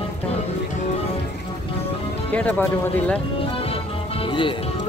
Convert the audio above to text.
கேட்ட பாட்டு மாதிரி இல்லை. இது.